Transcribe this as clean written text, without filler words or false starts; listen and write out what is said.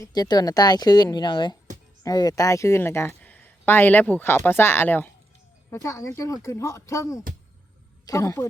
เจ๊ตัวน่ะตายคืนพี่น้องเอ้ย เออ ตายคืนแล้วกะไปแล้ว ผู้เขาปราสาทแล้ว ปราสาทยังจนฮอดขึ้นฮอดเทิง เขาก็เปิด